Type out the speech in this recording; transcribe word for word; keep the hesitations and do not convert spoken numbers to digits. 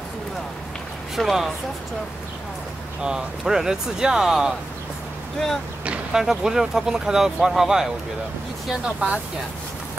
租的。是吗？ Self drive car。啊，不是，那自驾。对啊。但是它不是，它不能开到华沙外，我觉得。一天到八天。